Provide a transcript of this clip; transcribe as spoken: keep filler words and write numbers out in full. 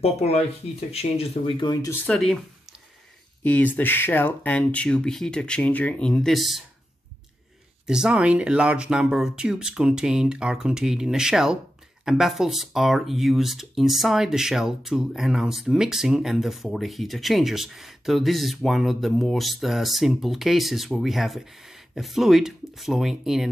Popular heat exchangers that we're going to study is the shell and tube heat exchanger. In this design, a large number of tubes contained are contained in a shell, and baffles are used inside the shell to enhance the mixing and therefore the heat exchangers. So this is one of the most uh, simple cases where we have a fluid flowing in and